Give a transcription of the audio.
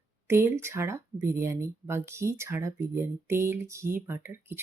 তেল ছাড়া বিরিয়ানি বা ঘি ছাড়া বিরিয়ানি, তেল, ঘি, বাটার কিছু।